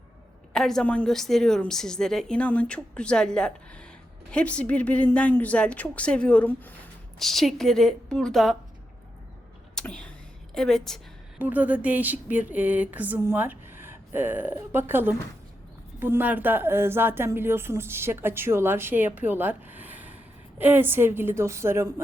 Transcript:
Her zaman gösteriyorum sizlere. İnanın çok güzeller. Hepsi birbirinden güzel. Çok seviyorum çiçekleri burada. Evet. Burada da değişik bir kızım var. Bakalım. Bunlar da zaten biliyorsunuz çiçek açıyorlar, şey yapıyorlar. Evet sevgili dostlarım.